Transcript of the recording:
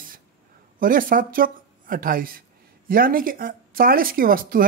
और ये 7 चौक 28, यानी कि 40 की वस्तु है।